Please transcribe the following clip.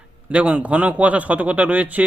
দেখুন, ঘন কুয়াশার সতর্কতা রয়েছে।